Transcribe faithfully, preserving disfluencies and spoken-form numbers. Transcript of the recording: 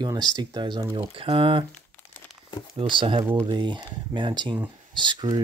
You want to stick those on your car. We also have all the mounting screws.